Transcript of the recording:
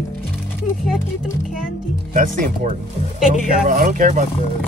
Little candy. That's the important part. I don't care about the.